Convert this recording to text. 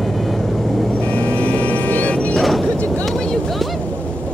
Excuse me, could you go where you going?